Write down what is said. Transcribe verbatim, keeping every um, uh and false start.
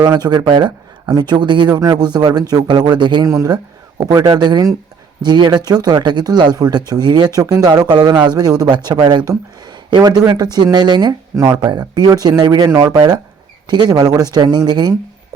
দানা চোখের পায়রা। আমি চোখ দেখিয়ে দেবো, আপনারা বুঝতে পারবেন। চোখ ভালো করে দেখে নিন বন্ধুরা। ওপরেটা দেখে নিন জিরিয়াটার চোখ, তলাটা কিন্তু লাল ফুলটার চোখ। জিরিয়ার চোখ কিন্তু আরও কালো দানা আসবে, যেহেতু বাচ্চা পায়রা একদম। এবার দেখুন একটা চেন্নাই লাইনের নর পায়রা, পিওর চেন্নাই ব্রিডের নর পায়রা, ঠিক আছে? ভালো করে স্ট্যান্ডিং দেখে নিন।